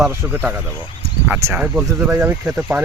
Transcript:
1200 টাকা দেবো। আচ্ছা। আমি বলছি যে ভাই আমি খেতে পানি।